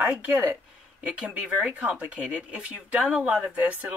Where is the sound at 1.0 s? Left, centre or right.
Centre.